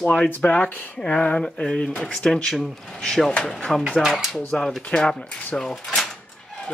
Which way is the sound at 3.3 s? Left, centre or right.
Centre.